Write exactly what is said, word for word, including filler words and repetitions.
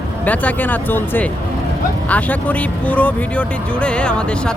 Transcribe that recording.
বেচা কেনা চলছে। আশা করি পুরো ভিডিওটি জুড়ে আমাদের সাথে।